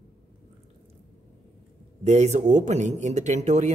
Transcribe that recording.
There is an opening in the tentorium